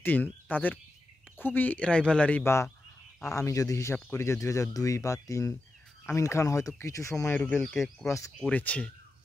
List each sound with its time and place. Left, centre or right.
0.0 s speech: left
1.8 s speech: left
2.4 s speech: left
3.3 s speech: left
3.9 s speech: left
7.6 s speech: centre
8.5 s speech: left